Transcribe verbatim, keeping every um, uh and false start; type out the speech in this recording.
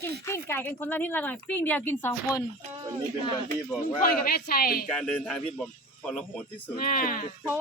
กินปิ้งไก่กันคนละนิดละหน่อยปิ้งเดียวกินสองคน วันนี้เป็นวันที่บอกว่า ลุงพลกับแม่ชัย เป็นการเดินทางที่บอกทรหดที่สุด อ่า เพราะ